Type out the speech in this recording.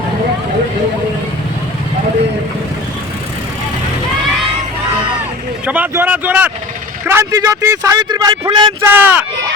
शबास, जोरात जोरात. क्रांती ज्योती सावित्रीबाई फुलेंचा.